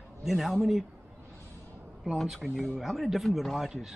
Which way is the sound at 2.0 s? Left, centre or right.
Centre.